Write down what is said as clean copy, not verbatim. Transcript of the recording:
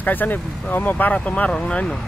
Kaisani omo bara to ma rwnai no.